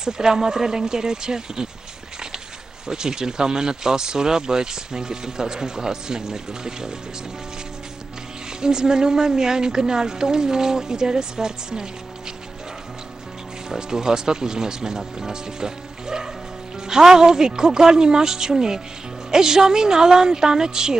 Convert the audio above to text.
Տրամադրել ընկերոջը։ Ոչինչ, ընդամենը 10 օր է, բայց մենք այդ ընթացքում կհասցնենք մեր գլխի ճարը տեսնենք։ Ինձ մնում է միայն գնալ տուն ու իրերս վերցնել։ Բայց դու հաստատ ուզում ես մենակ գնաս, Լիկա։ Հա, Հովիկ, քո գալն իմաստ չունի։ Այս ժամին Ալան տանը չի։